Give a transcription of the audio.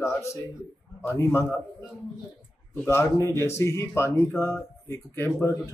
Guard से पानी मांगा तो गार्ड ने जैसे ही पानी का एक कैंपर।